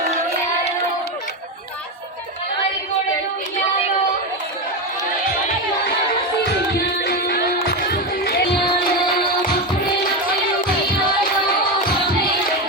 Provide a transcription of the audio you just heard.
ఉయ్యాలో, కల్వరి కోడలు ఉయ్యాలో.